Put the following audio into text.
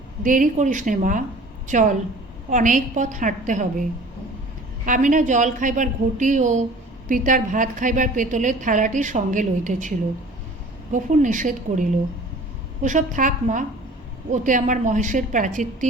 দেরি করিস নে মা, চল, অনেক পথ হাঁটতে হবে। আমিনা জল খাইবার ঘটি ও পিতার ভাত খাইবার পেতলের থালাটি সঙ্গে লইতেছিল। গফুর নিষেধ করিল, ওসব থাক মা, ওতে আমার মহেশের প্রাচিত্য।